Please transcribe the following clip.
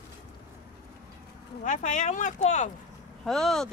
Não vai falhar uma cova. Oh,